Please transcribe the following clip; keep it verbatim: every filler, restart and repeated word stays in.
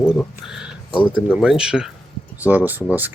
Воду. Але тим не менше, зараз у нас.